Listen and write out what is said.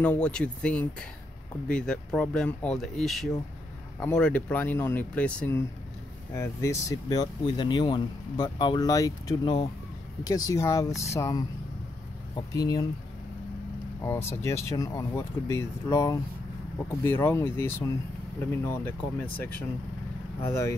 Know what you think could be the problem or the issue. I'm already planning on replacing this seat belt with a new one, but I would like to know, in case you have some opinion or suggestion on what could be wrong with this one, let me know in the comment section. Otherwise,